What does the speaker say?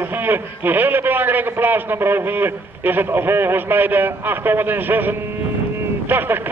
4, die hele belangrijke plaats nummer 4, is het volgens mij de 886.